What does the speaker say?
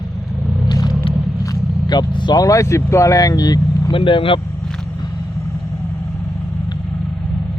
กับ 210 ตัวแรงอีกเหมือนเดิมครับ